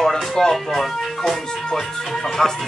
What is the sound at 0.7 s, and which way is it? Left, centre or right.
Speech, centre.